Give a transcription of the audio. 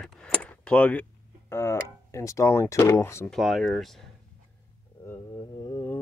Plug installing tool, some pliers.